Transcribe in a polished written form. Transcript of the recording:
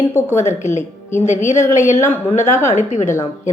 போக்குவதற்கில்லை. இந்த வீரர்களையெல்லாம் முன்னதாக அனுப்பிவிடலாம்.